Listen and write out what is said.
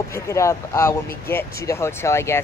Pick it up when we get to the hotel, I guess.